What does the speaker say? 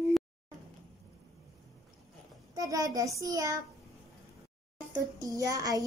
Tada, dah siap. Tortilla ayam.